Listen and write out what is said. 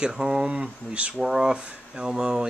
At home, we swore off Elmo.